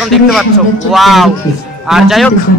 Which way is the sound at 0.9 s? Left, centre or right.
Centre.